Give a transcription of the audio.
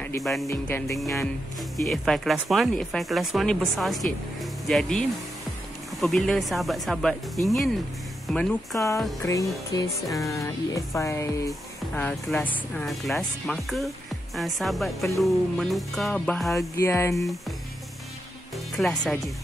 Dibandingkan dengan EFI class 1, EFI class 1 ni besar sikit. Jadi apabila sahabat-sahabat ingin menukar crankcase EFI kelas, maka sahabat perlu menukar bahagian kelas saja.